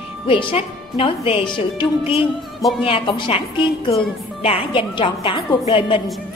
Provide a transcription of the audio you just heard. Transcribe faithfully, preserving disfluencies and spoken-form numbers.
Quyển sách nói về sự trung kiên, một nhà cộng sản kiên cường đã dành trọn cả cuộc đời mình.